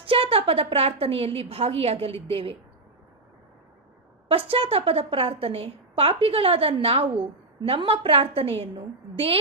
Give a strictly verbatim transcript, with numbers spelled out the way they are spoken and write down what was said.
ಪಶ್ಚಾತ್ತಾಪದ ಪ್ರಾರ್ಥನೆಯಲ್ಲಿ ಭಾಗಿಯಾಗಲಿದ್ದೇವೆ. ಪಶ್ಚಾತ್ತಾಪದ ಪ್ರಾರ್ಥನೆ, ಪಾಪಿಗಳಾದ ನಾವು ನಮ್ಮ ಪ್ರಾರ್ಥನೆಯನ್ನು.